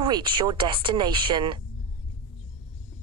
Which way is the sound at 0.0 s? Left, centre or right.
Centre.